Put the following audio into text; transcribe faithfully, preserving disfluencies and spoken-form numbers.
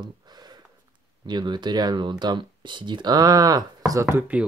Не, ну это реально, он там сидит. А-а-а затупил.